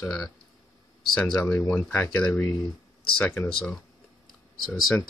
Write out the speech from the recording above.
sends out maybe one packet every second or so. So it sent